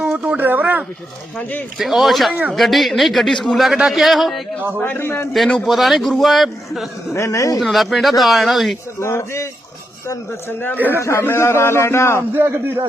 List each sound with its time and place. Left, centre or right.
0.0 s speech: centre
1.4 s speech: left
1.8 s a man's voice: centre
3.7 s a man's voice: centre
4.8 s a man's voice: left
5.6 s a man's voice: centre
7.1 s a man's voice: left
7.6 s a man's voice: centre
9.0 s speech: left
10.8 s a man's voice: right
11.2 s speech: left
12.3 s a man's voice: right